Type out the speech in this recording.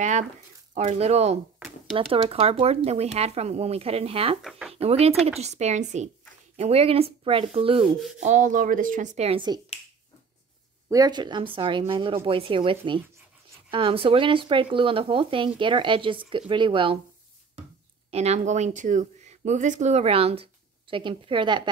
Grab our little leftover cardboard that we had from when we cut it in half, and we're going to take a transparency, and we're going to spread glue all over this transparency. I'm sorry, my little boy's here with me. So we're going to spread glue on the whole thing, get our edges really well. And I'm going to move this glue around so I can prepare that back.